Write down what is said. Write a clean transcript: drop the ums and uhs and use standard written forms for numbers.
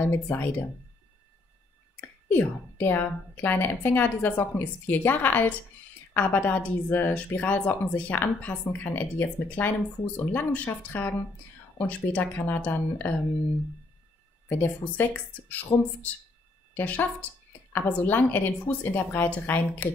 Mit Seide. Ja, der kleine Empfänger dieser Socken ist 4 Jahre alt, aber da diese Spiralsocken sich ja anpassen, kann er die jetzt mit kleinem Fuß und langem Schaft tragen und später kann er dann, wenn der Fuß wächst, schrumpft der Schaft, aber solange er den Fuß in der Breite reinkriegt,